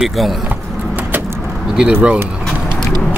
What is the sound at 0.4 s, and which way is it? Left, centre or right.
Vehicle, centre.